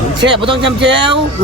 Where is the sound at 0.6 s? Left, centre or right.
Right.